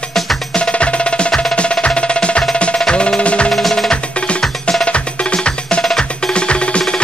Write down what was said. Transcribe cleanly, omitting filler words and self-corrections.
(no speech)